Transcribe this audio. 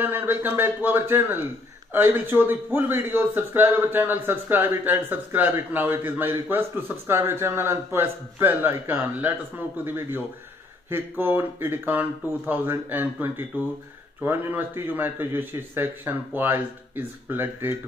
And welcome back to our channel. I will show the full video. Subscribe our channel, subscribe it and subscribe it now. It is my request to subscribe our channel and press bell icon. Let us move to the video. Hikone Edicon 2022 Chuan University Yumetoyoshi section poised is flooded.